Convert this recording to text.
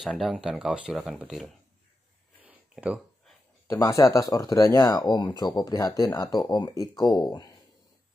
Sandang dan kaos Juragan Bedil. Itu. Terima kasih atas orderannya Om Joko Prihatin atau Om Iko.